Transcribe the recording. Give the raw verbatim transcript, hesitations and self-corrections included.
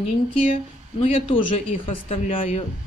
Тоненькие, но я тоже их оставляю.